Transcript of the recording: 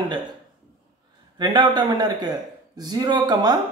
ரெண்டாவது டேர்ம் என்ன இருக்கு? 0,